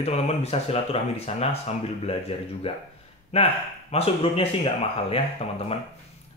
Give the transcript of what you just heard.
Teman-teman bisa silaturahmi di sana sambil belajar juga. Nah, masuk grupnya sih nggak mahal ya teman-teman.